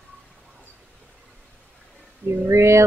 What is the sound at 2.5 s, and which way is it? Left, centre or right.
Speech, right.